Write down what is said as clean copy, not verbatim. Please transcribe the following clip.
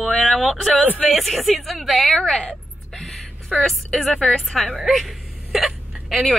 And I won't show his face because he's embarrassed. First is a first timer. Anyway.